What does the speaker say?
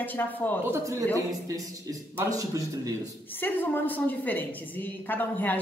Tirar foto. Toda trilha tem vários tipos de trilheiros. Seres humanos são diferentes e cada um reage.